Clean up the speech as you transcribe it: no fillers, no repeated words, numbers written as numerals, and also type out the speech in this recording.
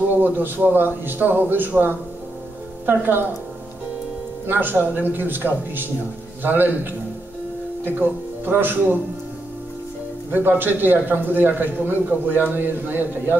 Слово до слова, і з того вышла така наша лемківска пісня за Лемків. Тілько прошу выбачити, як там буде якась помилка, бо я не, знаєте, я